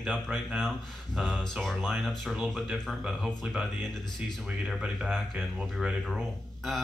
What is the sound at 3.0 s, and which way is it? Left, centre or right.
Speech, centre.